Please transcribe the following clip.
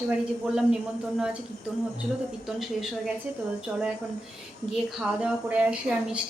বাড়ি যে বললাম নেমন্তন্ন আছে, কীর্তন হচ্ছিলো, তো কীর্তন শেষ হয়ে গেছে। তো চলো এখন গিয়ে খাওয়া দাওয়া করে আসি। আর মিষ্টি।